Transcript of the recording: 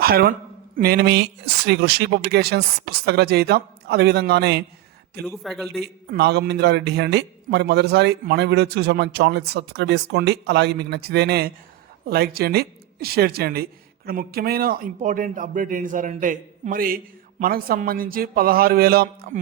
హైవన్, నేను మీ శ్రీ కృషి పబ్లికేషన్స్ పుస్తక రచయిత, అదేవిధంగానే తెలుగు ఫ్యాకల్టీ నాగమణీంద్రారెడ్డి అండి. మరి మొదటిసారి మన వీడియో చూసి మన ఛానల్ సబ్స్క్రైబ్ చేసుకోండి. అలాగే మీకు నచ్చితేనే లైక్ చేయండి, షేర్ చేయండి. ఇక్కడ ముఖ్యమైన ఇంపార్టెంట్ అప్డేట్ ఏంటి సార్ అంటే, మరి మనకు సంబంధించి 16,000.